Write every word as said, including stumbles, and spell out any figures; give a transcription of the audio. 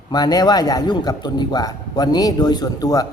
มาแนะว่าอย่ายุ่งกับตนดีกว่า วันนี้โดยส่วนตัว